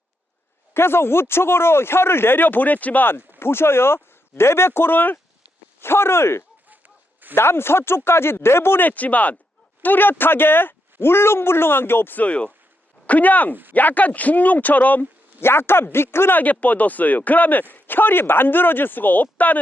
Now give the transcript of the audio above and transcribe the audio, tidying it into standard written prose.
그래서 우측으로 혈을 내려보냈지만 보셔요. 내백호를 혈을 남서쪽까지 내보냈지만 뚜렷하게 울렁울렁한 게 없어요. 그냥 약간 중룡처럼 약간 미끈하게 뻗었어요. 그러면 혈이 만들어질 수가 없다는.